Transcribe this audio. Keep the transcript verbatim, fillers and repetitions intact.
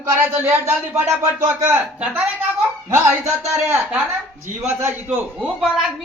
કરે છે લેટ જલ્દી ફટાફટ તો કર. જતા રે કાકો. ના, અહીં જતા રે. તાને? જીવા છે ઈ તો. હું ભલા.